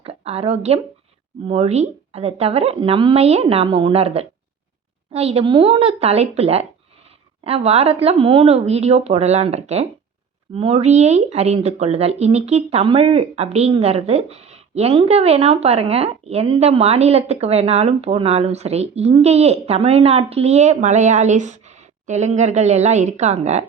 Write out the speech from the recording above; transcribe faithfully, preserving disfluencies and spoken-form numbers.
ஆரோக்கியம், மொழி, அதை தவிர நம்மையே நாம் உணர்தல். இது மூணு தலைப்பில் வாரத்தில் மூணு வீடியோ போடலான் இருக்கேன். மொழியை அறிந்து கொள்ளுதல். இன்றைக்கி தமிழ் அப்படிங்கிறது எங்கே வேணால் பாருங்கள், எந்த மாநிலத்துக்கு வேணாலும் போனாலும் சரி, இங்கேயே தமிழ்நாட்டிலேயே மலையாளிஸ், தெலுங்கர்கள் எல்லாம் இருக்காங்க.